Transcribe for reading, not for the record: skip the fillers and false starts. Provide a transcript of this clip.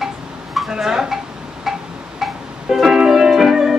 Hello?